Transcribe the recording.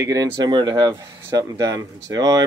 Take it in somewhere to have something done and say, oh, I